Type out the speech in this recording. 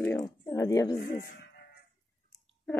بيهم، غادية بزاف.